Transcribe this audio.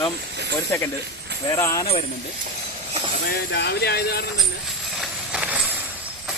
ഒരു സെക്കൻഡ്, വേറെ ആന വരുന്നുണ്ട്. അപ്പൊ രാവിലെ ആയത് കാരണം തന്നെ.